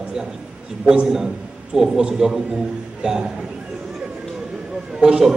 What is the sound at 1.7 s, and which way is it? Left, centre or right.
A man's voice, centre.